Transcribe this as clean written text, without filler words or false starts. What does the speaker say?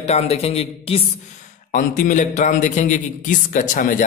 Electron देखेंगे किस अंतिम इलेक्ट्रॉन देखेंगे कि किस कक्षा में जा।